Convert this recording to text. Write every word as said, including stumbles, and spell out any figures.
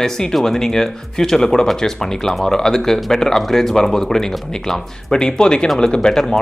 SE two வந்து நீங்கள் ஃபியூச்சரில் கூட பர்ச்சேஸ் பண்ணிக்கலாம், அதுக்கு பெட்டர் அப்கிரேட்ஸ் வரும்போது கூட நீங்கள் பண்ணிக்கலாம். பட் இப்போதைக்கு நம்மளுக்கு பெட்டர்.